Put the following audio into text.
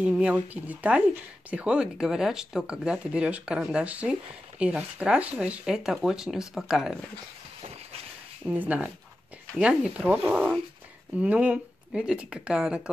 Мелкие детали. Психологи говорят, что когда ты берешь карандаши и раскрашиваешь, это очень успокаивает. Не знаю, я не пробовала, но видите, какая она.